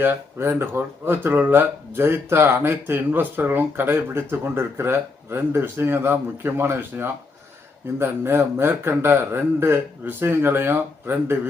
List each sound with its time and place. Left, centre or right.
0.0 s speech: right